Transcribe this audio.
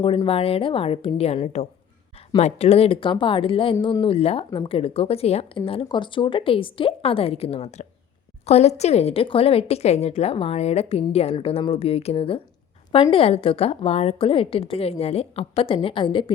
കൂടൻ വാഴയുടെ വാഴപ്പിണ്ടിയാണ് കേട്ടോ. മറ്റുള്ളത് എടുക്കാൻ പാടില്ല എന്നൊന്നുമില്ല, നമുക്ക് എടുക്കുകയൊക്കെ ചെയ്യാം. എന്നാലും കുറച്ചുകൂടെ ടേസ്റ്റ് അതായിരിക്കുന്നു മാത്രം. കൊലച്ച് കഴിഞ്ഞിട്ട് കൊല വെട്ടിക്കഴിഞ്ഞിട്ടുള്ള വാഴയുടെ പിണ്ടിയാണ് കേട്ടോ നമ്മൾ ഉപയോഗിക്കുന്നത്. പണ്ട് കാലത്തൊക്കെ വാഴക്കുല വെട്ടിയെടുത്ത് കഴിഞ്ഞാൽ അപ്പം തന്നെ അതിന്റെ